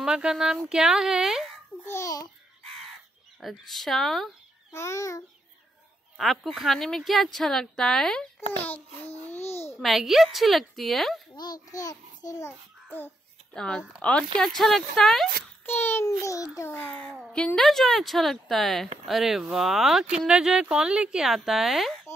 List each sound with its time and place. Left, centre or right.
0.0 s speech: centre
1.9 s a child's voice: left
3.3 s speech: centre
4.7 s a child's voice: left
6.1 s speech: centre
8.4 s a child's voice: left
9.8 s speech: centre
11.3 s a child's voice: left
12.9 s babbling: left
13.6 s speech: centre
15.6 s a child's voice: left
16.1 s a child's voice: left
17.6 s speech: centre